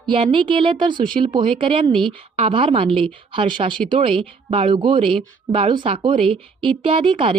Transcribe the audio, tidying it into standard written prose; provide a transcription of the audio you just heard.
यांनी केले तर सुशील पोहेकर यांनी आभार मानले. हर्षा शितोळे, बाळू गोरे, बाळू साकोरे इत्यादी कार्य.